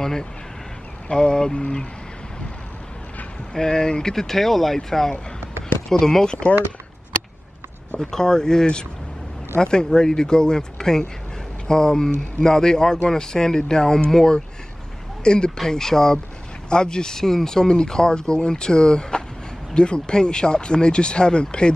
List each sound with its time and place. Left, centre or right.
0.0 s speech: centre
3.5 s speech: centre
8.0 s speech: centre
15.5 s speech: centre